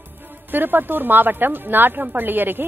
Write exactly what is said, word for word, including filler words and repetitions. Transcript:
திருப்பத்தூர் மாவட்டம் நாட்றம்பள்ளி அருகே.